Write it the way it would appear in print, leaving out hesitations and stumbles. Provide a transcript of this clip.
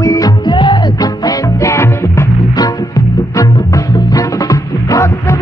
Weakness.